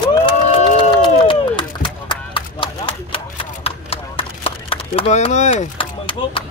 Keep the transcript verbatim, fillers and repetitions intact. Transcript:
Tuyệt vời em ơi.